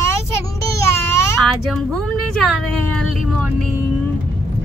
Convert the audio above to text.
Sunday है। आज हम घूमने जा रहे हैं अर्ली मॉर्निंग।